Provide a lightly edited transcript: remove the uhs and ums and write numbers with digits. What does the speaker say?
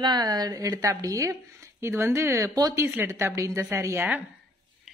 எடுத்தா அப்படி. இது வந்து போத்தீஸில் எடுத்தா அப்படி இந்த சாரியை.